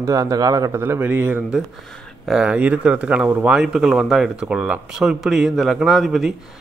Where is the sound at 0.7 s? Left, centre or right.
Right.